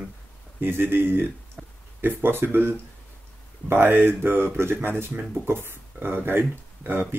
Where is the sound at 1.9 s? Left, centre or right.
Right.